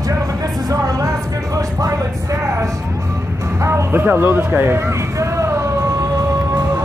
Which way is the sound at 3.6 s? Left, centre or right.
Right.